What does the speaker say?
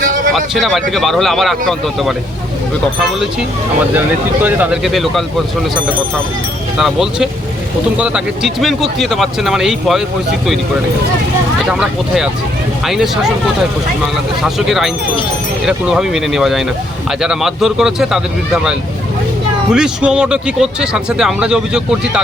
পাচ্ছে না, বাড়ি থেকে বার হলে আবার আক্রান্ত হতে পারে। আমি কথা বলেছি, আমাদের যারা নেতৃত্ব আছে তাদেরকে দিয়ে লোকাল প্রশাসনের সাথে কথা, তারা বলছে প্রথম কথা তাকে ট্রিটমেন্ট করতে যেতে পারছে না, মানে এই ভয়ের পরিস্থিতি তৈরি করে রেখেছে। এটা আমরা কোথায় আছি? আইনের শাসন কোথায় পশ্চিমবাংলাতে? শাসকের আইন চলছে, এটা কোনোভাবেই মেনে নেওয়া যায় না। আর যারা মারধর করেছে তাদের বিরুদ্ধে আমরা পুলিশ সুমোটো কী করছে, সাথে সাথে আমরা যে অভিযোগ করছি তার।